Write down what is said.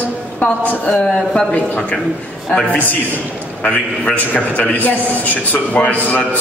Part public. Okay. Like VCs, having venture capitalists. Yes. So why? So that.